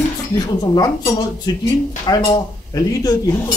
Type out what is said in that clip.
Nicht unserem Land, sondern sie dient einer Elite, die hinter